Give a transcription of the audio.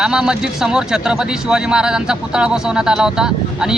जामा मस्जिद समोर छत्रपती शिवाजी महाराजांचा पुतळा बसवण्यात आला होता आणि.